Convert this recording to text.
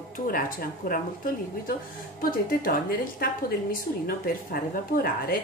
Cottura c'è ancora molto liquido, potete togliere il tappo del misurino per far evaporare.